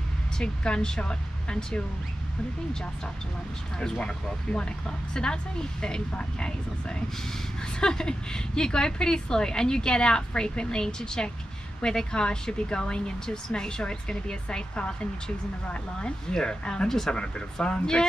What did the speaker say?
To Gunshot until, would have been just after lunchtime. It was 1 o'clock. Yeah. 1 o'clock. So that's only 35 Ks or so. So you go pretty slow and you get out frequently to check where the car should be going and just make sure it's going to be a safe path and you're choosing the right line. Yeah, and just having a bit of fun.